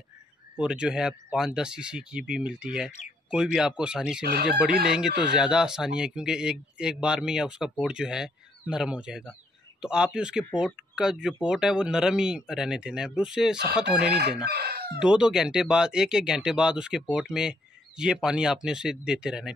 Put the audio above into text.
और जो है 5-10 सीसी की भी मिलती है, कोई भी आपको आसानी से मिल जाए। बड़ी लेंगे तो ज़्यादा आसानी है क्योंकि एक बार में ही उसका पोट जो है नरम हो जाएगा। तो आपने उसके पोट का जो पोट है वो नरम ही रहने देना है, उससे सख्त होने नहीं देना। 2-2 घंटे बाद, 1-1 घंटे बाद उसके पोट में ये पानी आपने उसे देते रहना है।